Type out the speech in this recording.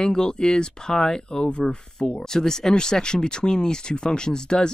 Angle is pi over 4. So this intersection between these two functions does